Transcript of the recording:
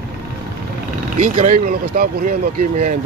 Increíble lo que está ocurriendo aquí, mi gente.